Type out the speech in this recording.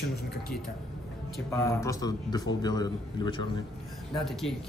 Нужны какие-то. Типа. Ну, просто дефолт белые либо черные. Да, такие.